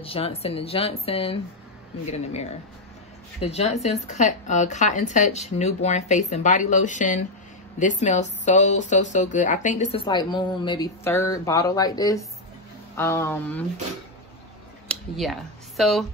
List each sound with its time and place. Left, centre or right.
0.0 s speech: centre
3.4 s speech: left
14.9 s speech: centre